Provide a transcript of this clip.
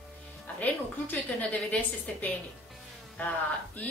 Arenu uključujete na 90 stepeni i